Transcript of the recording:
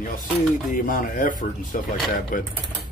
Y'all see the amount of effort and stuff like that, but